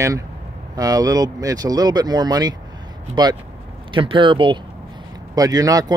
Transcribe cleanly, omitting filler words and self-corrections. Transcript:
It's a little bit more money, but comparable. But you're not going